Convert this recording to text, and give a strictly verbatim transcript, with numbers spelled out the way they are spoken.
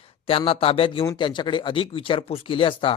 त्यांना ताब्यात घेऊन त्यांच्याकडे अधिक विचारपूस केली असता.